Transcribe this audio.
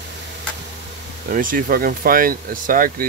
Let me see if I can find exactly